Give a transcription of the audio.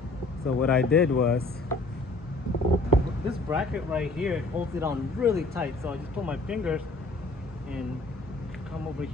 So what I did was, this bracket right here holds it on really tight. So I just put my fingers and come over.